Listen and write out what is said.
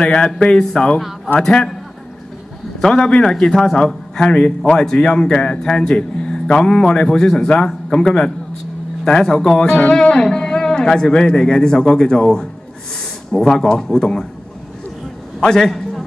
哋嘅 bass 手阿 Ted，左手邊係吉他手 Henry，我係主音嘅 Tangy。咁我哋 positions 啦，咁今日第一首歌唱介紹俾你哋嘅呢首歌叫做《無花果》，好凍啊！開始。